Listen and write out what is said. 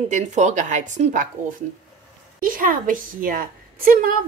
Den vorgeheizten Backofen. Ich habe hier Zimmer,